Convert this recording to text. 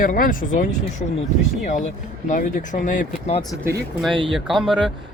R-Line, що зовнішній, що внутрішній, але навіть якщо в неї 15 рік, в неї є камери.